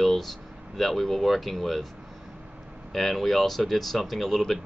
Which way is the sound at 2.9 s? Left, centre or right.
Centre.